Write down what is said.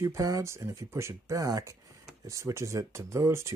Two pads, and if you push it back, it switches it to those two.